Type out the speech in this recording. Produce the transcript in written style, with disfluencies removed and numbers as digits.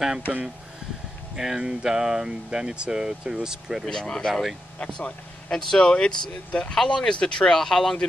Hampton, and then it's a little spread around the valley. Excellent. And so how long is the trail? How long did